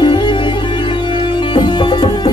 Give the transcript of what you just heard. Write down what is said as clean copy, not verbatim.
(no speech)